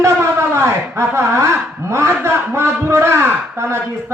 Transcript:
माजालाय असा माझा माजुरडा तानाजी.